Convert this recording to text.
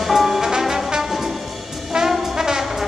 (no speech)